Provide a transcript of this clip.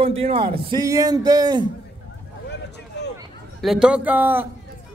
Continuar. Siguiente. Le toca.